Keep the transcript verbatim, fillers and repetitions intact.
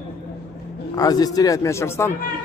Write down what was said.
А здесь теряет мяч Арстан.